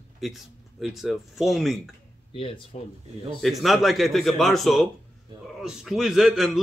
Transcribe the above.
It's foaming. Yeah, it's foaming. Yes. It's not like I take a bar soap, squeeze it and.